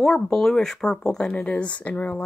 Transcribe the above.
More bluish purple than it is in real life.